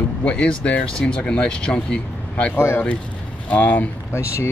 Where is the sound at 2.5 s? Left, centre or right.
Left.